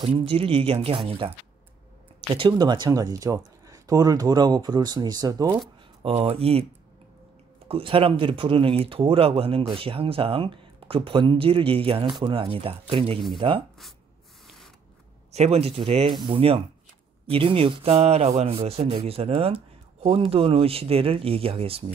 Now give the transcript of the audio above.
본질을 얘기한 게 아니다. 그러니까 처음도 마찬가지죠. 도를 도라고 부를 수는 있어도 이 사람들이 부르는 이 도라고 하는 것이 항상 그 본질을 얘기하는 도는 아니다. 그런 얘기입니다. 세 번째 줄에 무명, 이름이 없다라고 하는 것은 여기서는 혼돈의 시대를 얘기하겠습니다.